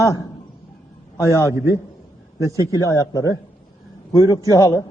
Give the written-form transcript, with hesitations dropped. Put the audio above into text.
Ayağı gibi ve sekili ayakları. Kuyruk cihalı.